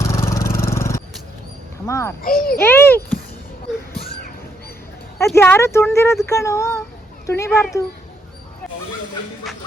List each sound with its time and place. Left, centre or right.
0.0 s vehicle: centre
0.5 s scrape: centre
1.9 s speech: centre
2.2 s a child's voice: left
2.6 s speech: centre
5.3 s speech: centre